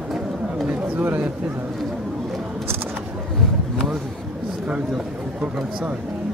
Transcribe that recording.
Mezz'ora di attesa. Mordi, s'ka gjë, kokën e kësaj.